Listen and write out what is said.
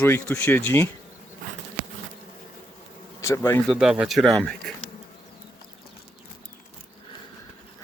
Ich tu siedzi. Trzeba im dodawać ramek.